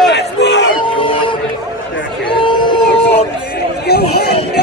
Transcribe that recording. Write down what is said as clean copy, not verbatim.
Second.